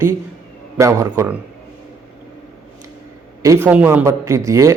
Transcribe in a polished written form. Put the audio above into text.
ব্যবহার করুন। এই ফোন নাম্বারটি দিয়ে।